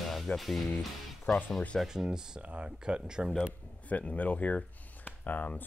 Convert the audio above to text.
I've got the crossmember sections cut and trimmed up, fit in the middle here. So